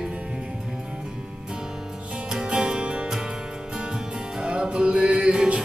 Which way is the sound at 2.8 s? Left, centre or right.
Right.